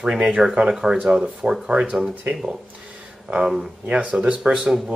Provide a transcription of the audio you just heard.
Three major arcana cards out of the four cards on the table. Yeah, so this person